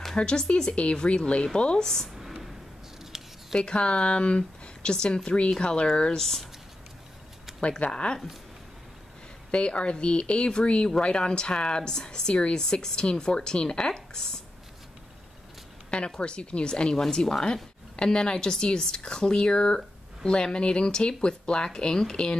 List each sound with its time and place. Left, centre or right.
0.1 s speech: left
3.5 s a woman's voice: left
6.1 s speech: centre
7.9 s a woman's voice: left
9.5 s a woman's voice: left
16.2 s speech: left
16.9 s a woman's voice: left